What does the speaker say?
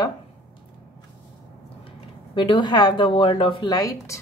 We do have the world of light.